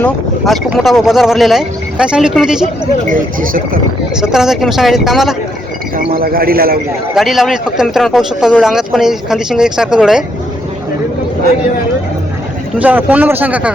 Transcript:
आज खूप मोठा बाजार भरलेला आहे. काय सांगली किंमत याची? याची 70. 70,000 किंमत सांगायची. कामाला? कामाला गाडीला लावली. गाडी लावली फक्त. मित्रांनो, पाहू शकता, जोड अंगात पण आहे, खांदी शिंग एकसारखं जोड आहे. तुमचा फोन नंबर सांगा का.